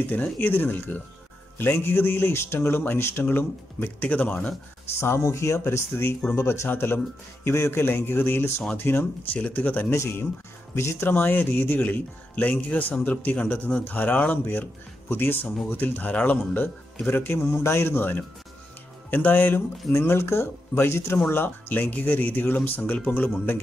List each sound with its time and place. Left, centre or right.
0.1 s a man's voice: left
4.0 s speech: left
5.0 s speech: left
6.7 s a man's voice: left
9.8 s speech: left
11.1 s a man's voice: left
17.4 s a man's voice: left
19.9 s speech: left
21.3 s speech: left